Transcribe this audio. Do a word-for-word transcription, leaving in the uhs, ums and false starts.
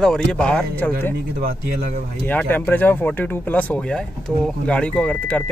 हो रही है, बाहर चलते हैं। गर्मी की तो बात ही अलग है भाई। यहाँ temperature forty two plus हो गया है, तो गाड़ी को अगर करते।